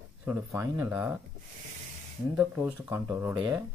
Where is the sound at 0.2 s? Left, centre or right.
Centre.